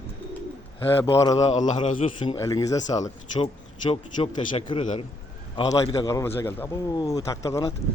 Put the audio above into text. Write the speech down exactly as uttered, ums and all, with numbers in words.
He, bu arada Allah razı olsun. Elinize sağlık. Çok çok çok teşekkür ederim. Ağday bir de Karolca geldi. Abo takta kanat.